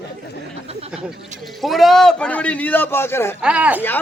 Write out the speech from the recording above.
பூரா பணிபடி நீதான் பாக்குற.